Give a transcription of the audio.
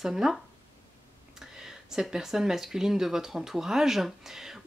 Personne-là, cette personne masculine de votre entourage.